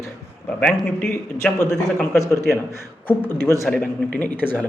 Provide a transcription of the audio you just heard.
Bank Nifty ज्या पद्धतीचं कामकाज करते ना, खूप दिवस झाले बँक निफ्टीने इथेच घालवले.